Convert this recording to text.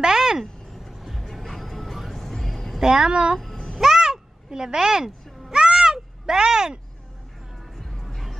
Ven. Te amo. Ven. Dile, ven. Ven. Ven.